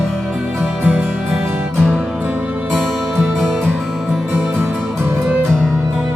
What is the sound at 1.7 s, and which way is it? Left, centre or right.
Music, centre.